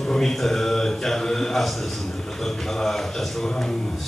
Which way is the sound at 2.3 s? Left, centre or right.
Centre.